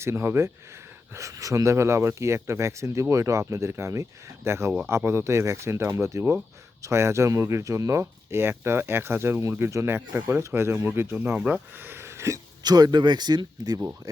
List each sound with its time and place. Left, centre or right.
0.0 s speech: right
11.3 s speech: centre; by 12.4 s right
12.6 s speech: right